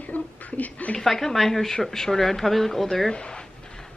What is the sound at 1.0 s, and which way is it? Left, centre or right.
Speech, centre.